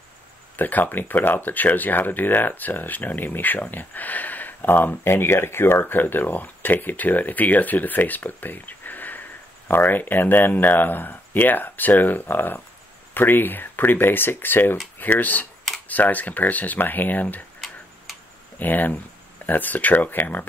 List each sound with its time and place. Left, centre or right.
0.6 s speech: left
18.6 s speech: left